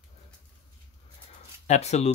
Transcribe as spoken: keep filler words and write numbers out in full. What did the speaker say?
Absolutely.